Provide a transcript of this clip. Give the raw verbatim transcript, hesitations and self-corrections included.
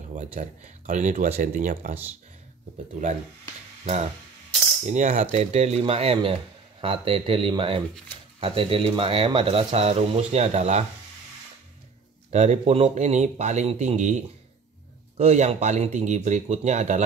Wajar. Kalau ini dua sentimeter pas kebetulan. Nah, ini H T D lima M ya. H T D lima M. H T D lima M adalah cara rumusnya adalah dari punuk ini paling tinggi ke yang paling tinggi berikutnya adalah